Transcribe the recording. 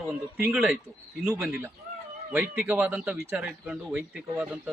ಒಂದು ತಿಂಗಳಾಯಿತು, ಇನ್ನೂ ಬಂದಿಲ್ಲ. ವೈಯಕ್ತಿಕವಾದಂಥ ವಿಚಾರ ಇಟ್ಕೊಂಡು ವೈಯಕ್ತಿಕವಾದಂಥ.